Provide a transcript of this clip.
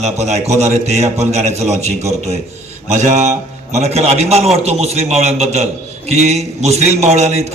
आपण ऐकवणार आहे, तेही आपण गाण्याचं लॉन्चिंग करतोय. मला खरं अभिमान वाटतो मुस्लिम मावळ्यांबद्दल की मुस्लिम मावळ्यांनी इतकं.